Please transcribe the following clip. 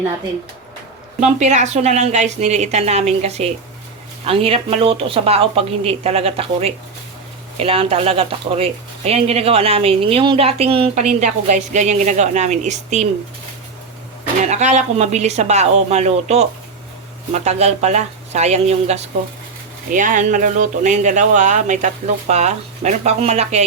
Natin. 5 piraso na lang guys, niliitan namin kasi ang hirap maluto sa bao pag hindi talaga takuri. Kailangan talaga takuri. Ayan ginagawa namin. Yung dating paninda ko guys, ganyan ginagawa namin. Steam. Ayan, akala ko mabilis sa bao maluto. Matagal pala. Sayang yung gas ko. Ayan, maluluto na yung dalawa. May tatlo pa. Meron pa akong malaki.